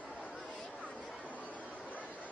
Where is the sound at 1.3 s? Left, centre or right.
Left.